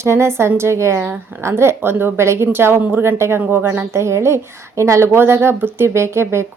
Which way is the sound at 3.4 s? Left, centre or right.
Right.